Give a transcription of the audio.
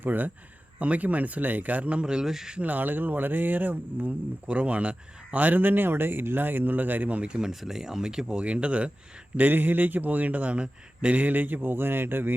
അപ്പോൾ അമ്മയ്ക്ക് മനസ്സിലായി. കാരണം റെയിൽവേ സ്റ്റേഷനിൽ ആളുകൾ വളരെയേറെ കുറവാണ്. ആരും തന്നെ അവിടെ ഇല്ല എന്നുള്ള കാര്യം അമ്മയ്ക്ക് മനസ്സിലായി. അമ്മയ്ക്ക് പോകേണ്ടത് ഡൽഹിയിലേക്ക് പോകേണ്ടതാണ്. ഡൽഹിയിലേക്ക് പോകാനായിട്ട്.